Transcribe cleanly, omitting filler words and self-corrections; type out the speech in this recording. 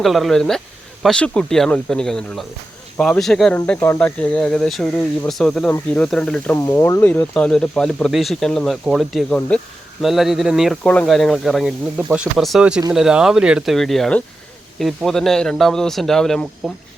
കളറിൽ വരുന്ന പശുക്കുട്ടിയാണ് ഉൽപ്പന്നയ്ക്ക് വന്നിട്ടുള്ളത്. അപ്പോൾ ആവശ്യക്കാരുണ്ടെങ്കിൽ കോൺടാക്ട് ചെയ്യുക. ഏകദേശം ഒരു ഈ പ്രസവത്തിൽ നമുക്ക് 22 ലിറ്റർ മുകളിൽ 24 വരെ പാല് പ്രതീക്ഷിക്കാനുള്ള ക്വാളിറ്റിയൊക്കെ ഉണ്ട്. നല്ല രീതിയിൽ നീർക്കോളം കാര്യങ്ങളൊക്കെ ഇറങ്ങിയിട്ടുണ്ട്. ഇത് പശു പ്രസവിച്ച് ഇന്നലെ രാവിലെ എടുത്ത വീഡിയോ ആണ്. ഇതിപ്പോൾ തന്നെ രണ്ടാമത്തെ ദിവസം രാവിലെ നമുക്കിപ്പം.